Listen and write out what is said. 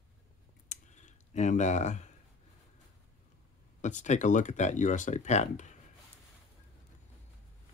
And let's take a look at that USA patent.